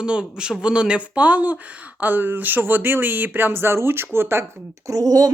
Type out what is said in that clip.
Щоб воно не впало, а що водили її прям за ручку, отак кругом.